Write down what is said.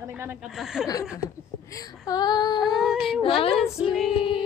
I wanna swim.